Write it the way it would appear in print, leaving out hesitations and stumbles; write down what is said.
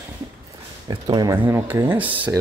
Esto me imagino que es.